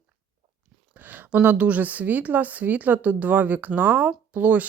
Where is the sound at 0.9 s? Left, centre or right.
Right.